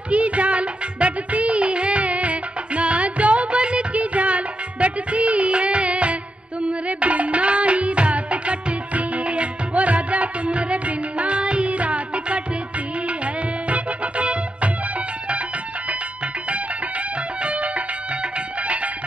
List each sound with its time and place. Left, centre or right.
0.1 s music: right
13.7 s music: right
17.4 s music: right